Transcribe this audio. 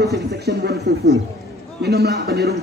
Section 144. Ngin ym lah ban ïarung.